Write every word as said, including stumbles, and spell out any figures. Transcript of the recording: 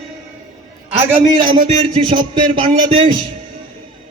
আগামীর আমাদের যে স্বপ্নের বাংলাদেশ।